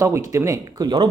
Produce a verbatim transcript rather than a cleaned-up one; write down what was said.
하고 있기 때문에 그 여러.